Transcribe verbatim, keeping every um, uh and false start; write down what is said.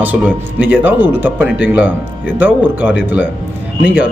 நான் சொல்லுவேன், நீங்கள் ஏதாவது ஒரு தப்பு பண்ணிட்டீங்களா, ஏதாவது ஒரு காரியத்தில் நீங்கள்.